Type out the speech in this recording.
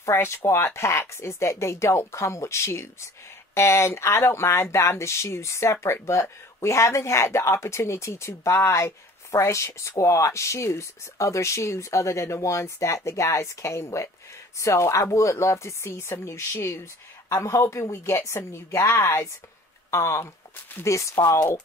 Fresh Squad packs is that they don't come with shoes. And I don't mind buying the shoes separate, but we haven't had the opportunity to buy Fresh Squad shoes, other shoes other than the ones that the guys came with. So I would love to see some new shoes. I'm hoping we get some new guys this fall.